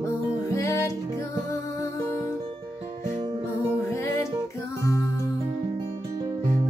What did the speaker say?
Already gone, I'm already gone.